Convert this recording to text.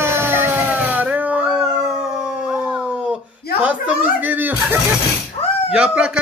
Pastamız geliyor. Yaprak.